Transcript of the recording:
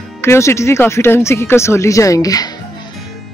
Curiosity थी काफ़ी time से कि कसौली जाएंगे।